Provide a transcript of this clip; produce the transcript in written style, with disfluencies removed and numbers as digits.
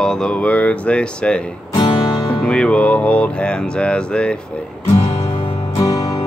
All the words they say, and we will hold hands as they fade.